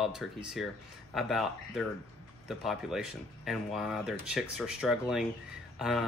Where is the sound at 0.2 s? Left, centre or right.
Centre.